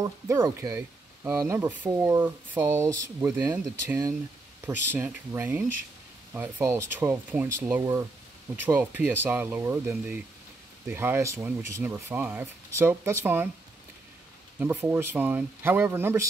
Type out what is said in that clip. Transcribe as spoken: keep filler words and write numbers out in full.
They're okay. Uh, number four falls within the ten percent range. Uh, it falls twelve points lower, with twelve P S I lower than the, the highest one, which is number five. So that's fine. Number four is fine. However, number